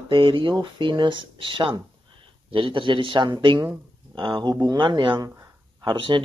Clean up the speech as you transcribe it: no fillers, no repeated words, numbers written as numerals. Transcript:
Arteriovenous shunt. Jadi terjadi shunting hubungan yang harusnya.